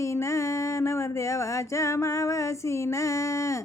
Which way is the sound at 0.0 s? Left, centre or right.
Left.